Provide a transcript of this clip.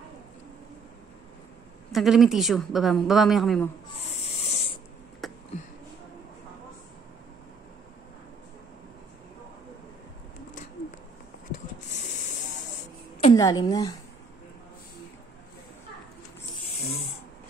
Tanggalin mo yung tissue. Baba mo. Baba mo yung kamay mo. Ang lalim na.